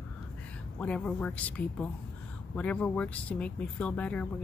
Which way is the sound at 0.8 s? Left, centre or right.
Centre.